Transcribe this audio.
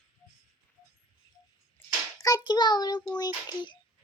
കത്തി അവിടെ പോയിക്ക്.